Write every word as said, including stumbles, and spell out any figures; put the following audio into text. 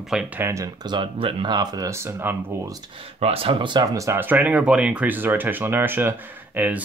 Complete tangent because I'd written half of this and unpaused. Right, so I'll start from the start. Straightening her body increases the rotational inertia as